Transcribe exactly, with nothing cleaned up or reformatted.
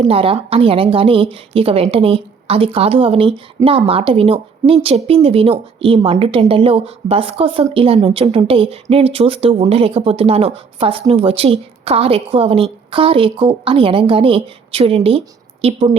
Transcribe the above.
ఉన్నారా అని అనగానే ఇక వెంటనే అది కాదు అవని, నా మాట విను, నేను చెప్పింది విను. ఈ మండుటెండల్లో బస్ కోసం ఇలా నుంచుంటుంటే నేను చూస్తూ ఉండలేకపోతున్నాను. ఫస్ట్ నువ్వు వచ్చి కార్ ఎక్కువ అవని, కార్ ఎక్కు అని అనగానే, చూడండి ఇప్పుడు.